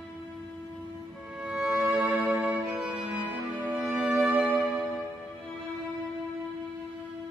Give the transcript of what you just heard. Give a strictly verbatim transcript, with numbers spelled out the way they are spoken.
(no speech)